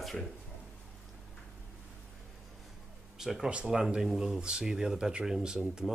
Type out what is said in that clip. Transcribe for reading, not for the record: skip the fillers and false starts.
Bathroom. So across the landing we'll see the other bedrooms and the